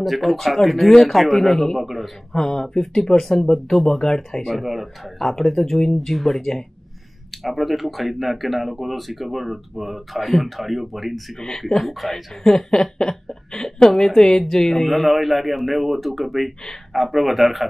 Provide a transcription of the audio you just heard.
પછી જેટલું ખાતી નહીં એનાથી અડધું એ ખાતી વધારે તો નહીં. બગડે છે. હા, 50% બધો બગાડ થાય છે. બગાડ જ થાય છે. આપણે તો જોઈને જીવ બળી જાય. આપણે તો એટલું ખાઈ જ નાખીએ ને આ લોકો તો શીખબર થાળીઓ ને થાળીઓ ભરીને શીખબર કેટલું ખાય છે. અમે તો એ જ જોઈ રહીએ. અમને નવાઈ લાગે, અમને એવું હતું કે ભાઈ આપણે વધારે ખાતા.